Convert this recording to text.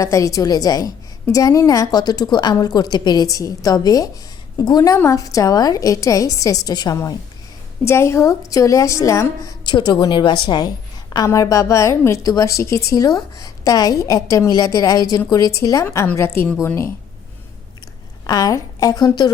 তাড়াতাড়ি চলে যায়। জানি না কতটুকু আমল করতে পেরেছি, তবে গুনাহ মাফ চাওয়ার এটাই শ্রেষ্ঠ সময়। যাই হোক, চলে আসলাম ছোট বোনের বাসায়। আমার বাবার মৃত্যুবার্ষিকী ছিল, তাই একটা মিলাদের আয়োজন করেছিলাম আমরা তিন বোনে। আর এখন তো।